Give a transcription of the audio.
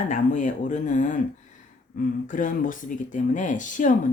나무에 오르는 그런 모습이기 때문에 시험은.